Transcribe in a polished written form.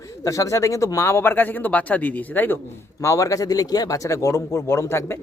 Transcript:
তার সাথে সাথে কিন্তু মা বাবার কাছে কিন্তু বাচ্চা দিয়ে দিয়েছে, তাই তো? মা বাবার কাছে দিলে কি হয়, বাচ্চাটা গরম গরম থাকবে।